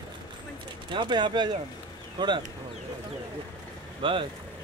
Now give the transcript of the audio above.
यहाँ पे आ जा थोड़ा बस।